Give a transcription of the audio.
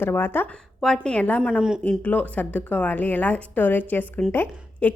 తర్వాత వాటిని ఎలా మనము ఇంట్లో సర్దుకోవాలి, ఎలా స్టోరేజ్ చేసుకుంటే.